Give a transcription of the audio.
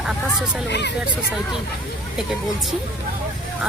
আকাশ social welfare society থেকে বলছি।